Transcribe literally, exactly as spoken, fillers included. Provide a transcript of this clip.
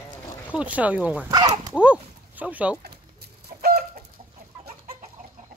Goed zo, jongen. Oeh, zo zo.